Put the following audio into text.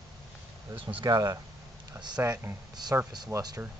This one's got a satin surface luster.